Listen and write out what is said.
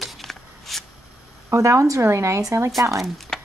Oh, that one's really nice. I like that one.